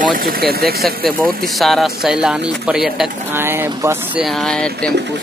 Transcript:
पहुंच चुके हैं। देख सकते हैं बहुत ही सारा सैलानी पर्यटक आए हैं, बस से आए हैं, टेम्पू।